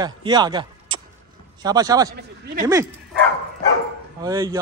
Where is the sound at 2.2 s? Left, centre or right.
Right.